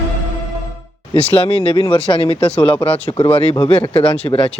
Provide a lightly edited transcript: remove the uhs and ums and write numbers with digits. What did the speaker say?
इस्लामी नवीन वर्षानिमित्त सोलापुरात शुक्रवारी भव्य रक्तदान शिबिराचे.